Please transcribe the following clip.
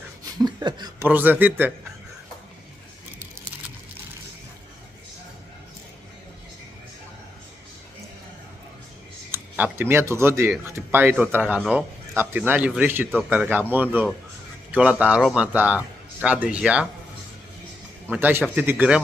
Προσδεθείτε. Απ' τη μία το δόντι χτυπάει το τραγανό, απ' την άλλη βρίσκει το περγαμόντο και όλα τα αρώματα, κάντε γεια. Μετά έχει αυτή την κρέμα.